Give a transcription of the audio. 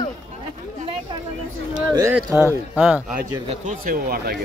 Ҳа. Аҷиргатон се овардаги.